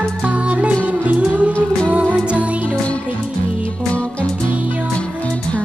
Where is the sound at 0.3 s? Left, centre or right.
Right.